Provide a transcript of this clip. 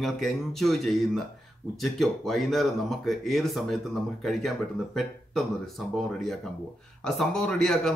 നിങ്ങൾക്ക് എൻജോയ് ചെയ്യുന്ന ഉച്ചയ്ക്കോ വൈകുന്നേരം നമുക്ക് ഏത് സമയത്തും നമുക്ക് കഴിക്കാൻ പറ്റുന്ന പെട്ടെന്നൊരു സംഭവം റെഡിയാക്കാൻ പോവുക. ആ സംഭവം റെഡിയാക്കാൻ.